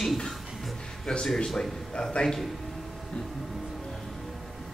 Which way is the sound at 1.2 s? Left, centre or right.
Centre.